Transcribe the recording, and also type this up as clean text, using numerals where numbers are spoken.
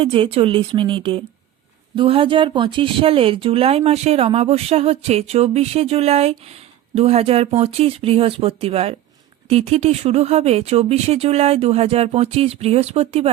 বেজে 40 মিনিটে। 2025 সালের জুলাই মাসের অমাবস্যা হচ্ছে 24শে জুলাই 2025 বৃহস্পতিবার। তিথিটি শুরু হবে 24শে জুলাই 2025 বৃহস্পতিবার।